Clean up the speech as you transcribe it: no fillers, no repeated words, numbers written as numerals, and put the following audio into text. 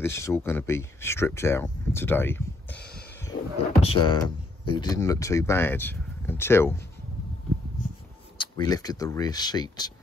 This is all going to be stripped out today, but it didn't look too bad until we lifted the rear seat.